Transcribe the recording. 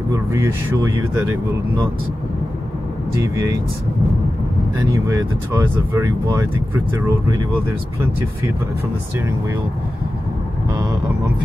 Will reassure you that it will not deviate anywhere. The tires are very wide, they grip the road really well. There's plenty of feedback from the steering wheel. I'm